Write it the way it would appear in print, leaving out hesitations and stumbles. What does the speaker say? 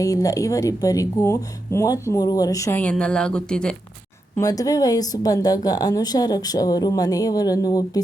ಇಲ್ಲ. ಇವರಿಬ್ಬರಿಗೂ 33 ವರ್ಷ ಎನ್ನಲಾಗುತ್ತಿದೆ. ಮದುವೆ ವಯಸ್ಸು ಬಂದಾಗ ಅನುಷಾ ರಕ್ಷ್ ಅವರು ಮನೆಯವರನ್ನು ಒಪ್ಪಿಸಿ.